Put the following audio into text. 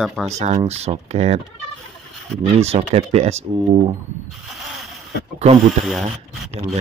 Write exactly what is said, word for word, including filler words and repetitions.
Pasang soket. Ini soket P S U komputer ya, yang